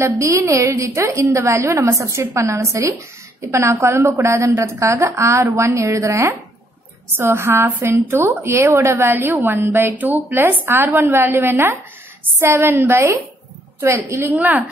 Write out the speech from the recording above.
பின்னு எழுதிட்டு இந்த வேல்யூ நம்ம சப்ஸ்டியூட் பண்ணாலும் சரி. இப்போ நான் குழம்ப கூடாதுன்றதுக்காக R1 எழுதுறேன். So half into ஏவோட value 1/2 plus R1 value என்ன? 7/12 இல்லைங்களா?